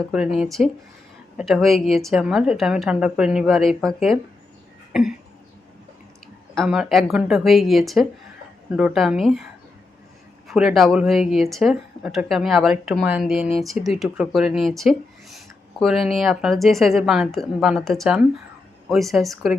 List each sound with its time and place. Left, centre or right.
0.1 s speech: centre
4.9 s a sound: centre
6.5 s speech: centre
10.5 s speech: centre